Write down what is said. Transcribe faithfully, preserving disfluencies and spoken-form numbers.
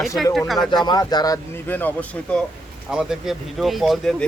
আসলে অন্য জামা যারা নিবেন অবশ্যই তো আমাদেরকে ভিডিও কল দিয়ে।